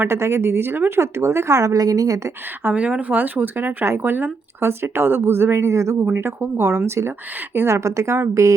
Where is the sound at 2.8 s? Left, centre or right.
Centre.